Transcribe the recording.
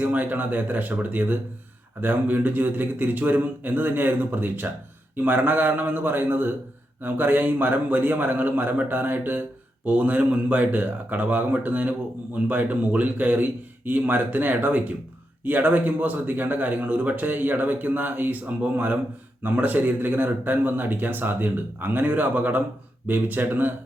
മാനസികമായിട്ടാണ് അദ്ദേഹത്തെ രക്ഷപ്പെടുത്തിയത്. അദ്ദേഹം വീണ്ടും ജീവിതത്തിലേക്ക് തിരിച്ചു വരും എന്ന് തന്നെയായിരുന്നു പ്രതീക്ഷ. ഈ മരണകാരണം എന്ന് പറയുന്നത് നമുക്കറിയാം, ഈ മരം, വലിയ മരങ്ങൾ മരം വെട്ടാനായിട്ട് പോകുന്നതിന് മുൻപായിട്ട്, കടഭാഗം വെട്ടുന്നതിന് മുൻപായിട്ട് മുകളിൽ കയറി ഈ മരത്തിനെ ഇട വയ്ക്കും. ഈ ഇട വയ്ക്കുമ്പോൾ ശ്രദ്ധിക്കേണ്ട കാര്യങ്ങൾ, ഒരുപക്ഷെ ഈ ഇട വയ്ക്കുന്ന ഈ സംഭവം മരം നമ്മുടെ ശരീരത്തിലേക്ക് തന്നെ റിട്ടേൺ വന്ന് അടിക്കാൻ സാധ്യതയുണ്ട്. അങ്ങനെ ഒരു അപകടം ബേബിച്ചേട്ടന്.